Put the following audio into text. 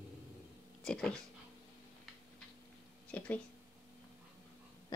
Sit, please. Sit, please.